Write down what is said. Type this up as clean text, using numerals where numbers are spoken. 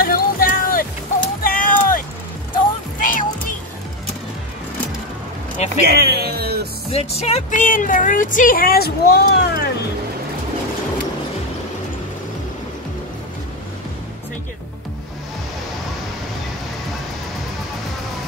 Hold out! Hold out! Don't fail me! Yes! The champion Maruti has won! Take it.